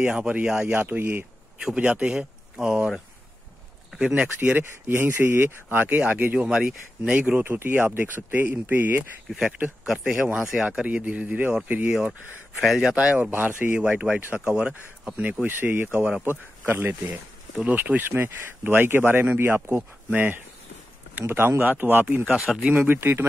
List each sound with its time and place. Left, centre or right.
0.0 s speech: centre
0.7 s speech: right
1.6 s speech: centre
4.0 s speech: centre
4.6 s speech: right
9.8 s speech: centre
12.5 s speech: centre
12.9 s speech: centre
13.7 s speech: centre
15.4 s speech: right
22.3 s speech: centre
22.7 s speech: right